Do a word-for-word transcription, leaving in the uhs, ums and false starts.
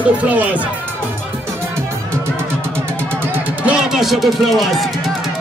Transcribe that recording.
The flowers. Go mash up the flowers.